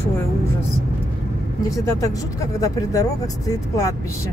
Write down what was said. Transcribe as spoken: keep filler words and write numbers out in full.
Ой, ужас. Мне всегда так жутко, когда при дорогах стоит кладбище.